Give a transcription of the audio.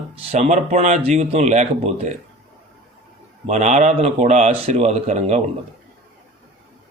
సమర్పణ జీవితం లేకపోతే మన ఆరాధన కూడా ఆశీర్వాదకరంగా ఉండదు.